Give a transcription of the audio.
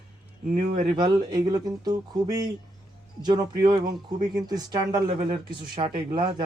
New এরিভাল, এইগুলো কিন্তু খুবই জনপ্রিয় এবং খুবই কিন্তু স্ট্যান্ডার্ড লেভেলের কিছু শার্ট এগুলা।